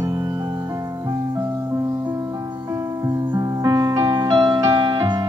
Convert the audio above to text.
(no speech)